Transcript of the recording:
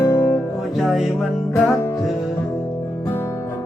ก็ใจมันรักเธอ